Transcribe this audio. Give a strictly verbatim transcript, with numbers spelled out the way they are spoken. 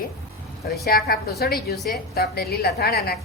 હવે શાક આપણું સડી ગયું છે, તો આપણે લીલા ધાણા નાખી.